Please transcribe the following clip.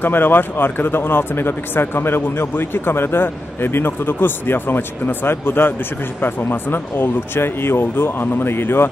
Kamera var. Arkada da 16 megapiksel kamera bulunuyor. Bu iki kamerada 1.9 diyafram açıklığına sahip. Bu da düşük ışık performansının oldukça iyi olduğu anlamına geliyor.